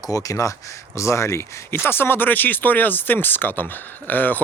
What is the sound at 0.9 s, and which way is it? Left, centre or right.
Speech, left.